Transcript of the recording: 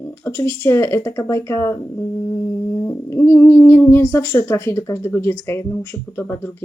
Oczywiście taka bajka nie zawsze trafi do każdego dziecka. Jednemu się podoba, drugiemu.